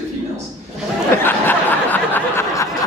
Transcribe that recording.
Females.